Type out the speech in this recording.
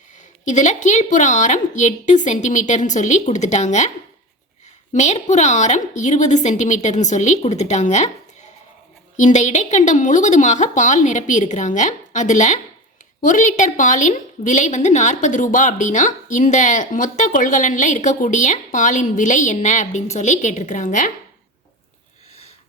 இதில் கீழ்ப்புற ஆரம் 8 சென்டிமீட்டர்னு சொல்லி கொடுத்துட்டாங்க. மேற்புற ஆரம் 20 சென்டிமீட்டர்னு சொல்லி கொடுத்துட்டாங்க. இந்த இடைக்கண்டம் முழுவதுமாக பால் நிரப்பி இருக்கிறாங்க. அதில் 1 லிட்டர் பாலின் விலை வந்து 40 ரூபாய் அப்படின்னா இந்த மொத்த கொள்கலனில் இருக்கக்கூடிய பாலின் விலை என்ன அப்படின்னு சொல்லி கேட்டிருக்கிறாங்க.